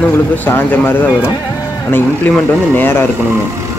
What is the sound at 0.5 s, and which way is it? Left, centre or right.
Speech, left.